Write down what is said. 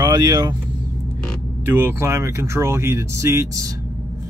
Audio, dual climate control, heated seats.